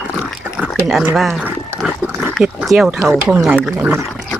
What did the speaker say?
เป็นอันว่า เฮ็ดแจ่วเทาของยายวิไลมัน